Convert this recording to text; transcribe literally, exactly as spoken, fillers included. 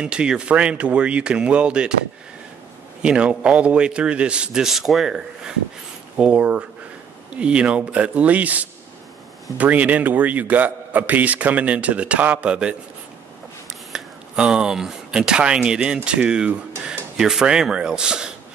Into your frame to where you can weld it, you know, all the way through this, this square, or, you know, at least bring it into where you got a piece coming into the top of it, um, and tying it into your frame rails.